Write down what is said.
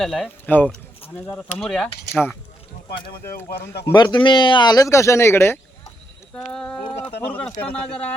आहे. हो. आणि जरा समोर या. हां, बरं, तुम्ही आलेच कशाने इकडे? इथं पूरग्रस्तांना जरा.